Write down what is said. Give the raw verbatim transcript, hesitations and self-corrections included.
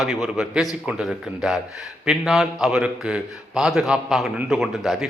ஒருவர் பேசிக் கொண்டிருக்கின்றார். பின்னால் அவருக்கு பாதுகாப்பாக நின்று கொண்டிருந்த அதிகாரி.